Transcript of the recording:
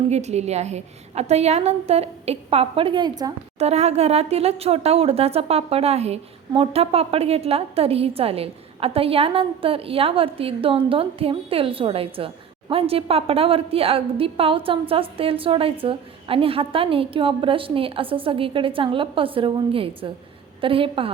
घेतलेली आहे. आता यानंतर एक पापड घ्यायचा. तर हा घरातीलच छोटा उडदाचा पापड आहे, मोठा पापड घेतला तरीही चालेल. आता यानंतर यावरती 2-2 थेंब तेल सोडायचं, म्हणजे पापडावरती अगदी पाव चमचाच तेल सोडायचं आणि हाताने किंवा ब्रशने असं सगळीकडे चांगलं पसरवून घ्यायचं. तर हे पहा.